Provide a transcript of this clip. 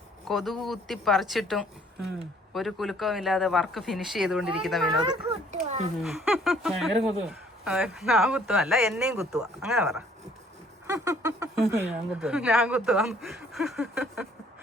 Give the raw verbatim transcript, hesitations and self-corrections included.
കൊതുക് കുത്തി പറിച്ചിട്ടും ഒരു കുലുക്കവും ഇല്ലാതെ വർക്ക് ഫിനിഷ് ചെയ്തുകൊണ്ടിരിക്കുന്ന വിനോദ്. ഭയങ്കര കൊതു. അതെ, ഞാൻ കുത്തുവല്ല, എന്നെയും കുത്തുക, അങ്ങനെ പറ. ഞാൻ കുത്തുവാ. ഞാൻ കുത്തുവാന്ന്.